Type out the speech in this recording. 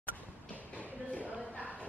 这个是会大。